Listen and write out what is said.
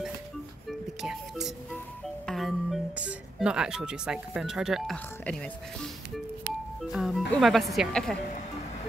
The gift. And not actual juice, like phone charger. Ugh, anyways. Oh, my bus is here. Okay.